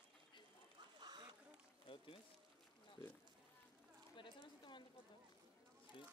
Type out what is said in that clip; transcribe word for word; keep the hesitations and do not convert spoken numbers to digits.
¿Qué cruz? ¿Ya lo tienes? No. Sí. Pero eso no estoy tomando foto. Sí.